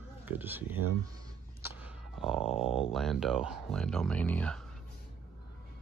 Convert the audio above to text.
Good to see him. Oh, Lando. Lando Mania.